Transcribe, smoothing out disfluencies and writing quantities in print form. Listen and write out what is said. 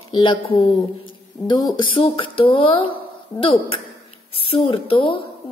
લખું, સુખ તો દુઃખ, સુર તો.